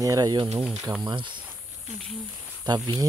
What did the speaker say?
Era yo nunca más. Está bien.